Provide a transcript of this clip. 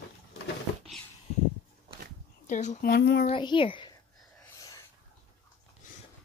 There's one more right here.